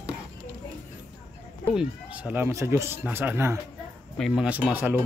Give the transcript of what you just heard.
Yun, salamat sa Diyos, nasaan na? May mga sumasalo.